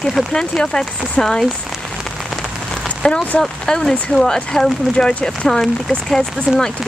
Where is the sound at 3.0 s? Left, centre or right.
Left.